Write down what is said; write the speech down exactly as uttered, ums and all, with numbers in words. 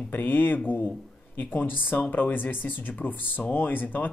Emprego e condição para o exercício de profissões. Então,